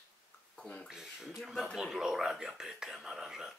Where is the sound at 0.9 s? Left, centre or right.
Centre.